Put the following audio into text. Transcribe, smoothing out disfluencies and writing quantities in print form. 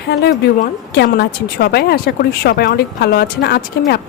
Hello everyone, কেমন আছেন সবাই? আশা করি সবাই অনেক ভালো আছেন। আজকে আমি